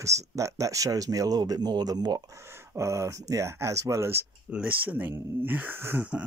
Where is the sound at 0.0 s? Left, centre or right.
Right.